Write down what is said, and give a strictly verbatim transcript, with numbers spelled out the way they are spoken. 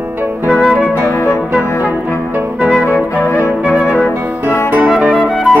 (no speech)